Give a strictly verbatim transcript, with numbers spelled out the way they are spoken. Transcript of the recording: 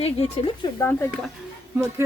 Geçelim şuradan tekrar. Bakın.